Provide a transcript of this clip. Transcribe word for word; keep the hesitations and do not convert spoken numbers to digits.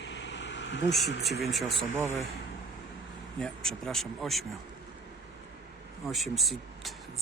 Busik dziewięcioosobowy. Nie, przepraszam, ośmiu. osiem seat.